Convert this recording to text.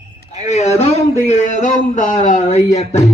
தகையதோம் திகையதோம் தாராரையத்தை.